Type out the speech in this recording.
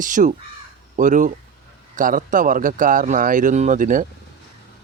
യേശു ഒരു കറുത്ത വർഗക്കാരനായിരുന്നതിന്.